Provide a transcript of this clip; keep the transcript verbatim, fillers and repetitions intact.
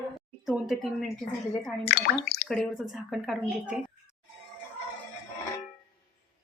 दोन ते तीन मिनिटे झालेले आहेत आणि मी आता कढईवरचं झाकण काढून घेते.